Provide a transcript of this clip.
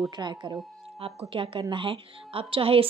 Try करो। आपको क्या करना है, आप चाहे।